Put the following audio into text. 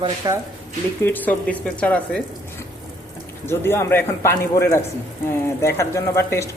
আবার একটা liquid soap dispenser আছে, যদিও আমরা এখন পানি ভরে রাখছি দেখার জন্য বা টেস্ট।